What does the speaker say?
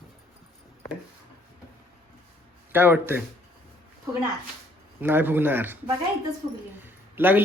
काय वाटतंय? फुगणार. नाही फुगणार. बघा, इथंच फुगली. लागली.